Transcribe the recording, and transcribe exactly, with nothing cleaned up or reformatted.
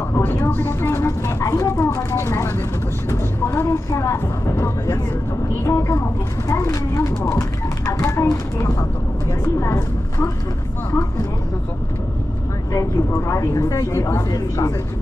ご利用くださいましてありがとうございます。この列車は特急リレーかもめさんじゅうよん号博多行きです。次は鳥栖、鳥栖です。 Thank you for riding with J R Kyushu.